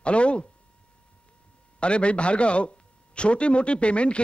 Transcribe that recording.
Hello, अरे भाई भार्गव, छोटी मोटी पेमेंट के।